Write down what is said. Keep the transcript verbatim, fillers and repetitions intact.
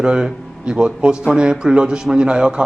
이곳 보스턴에 불러주심을 인하여.